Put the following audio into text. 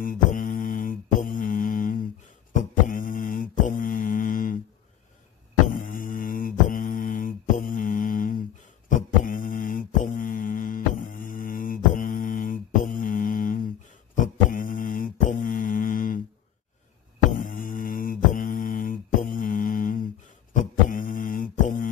Boom, boom, boom, boom, boom, boom, boom, boom, boom, boom, boom, boom, boom, boom, boom, boom.